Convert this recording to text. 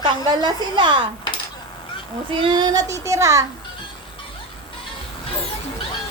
Tanggal na sila. O, sino na natitira?